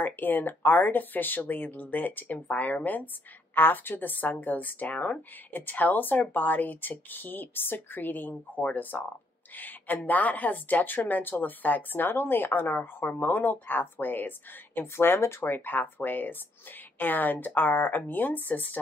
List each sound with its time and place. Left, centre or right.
0.0 s speech: left